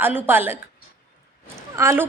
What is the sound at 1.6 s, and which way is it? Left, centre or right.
Speech, centre.